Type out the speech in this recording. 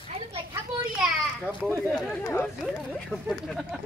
I look like Cambodia. Cambodia. Cambodia.